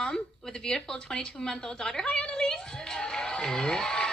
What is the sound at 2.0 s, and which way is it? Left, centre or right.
Speech, left.